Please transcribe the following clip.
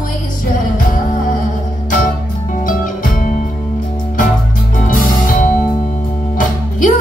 Always drive. You.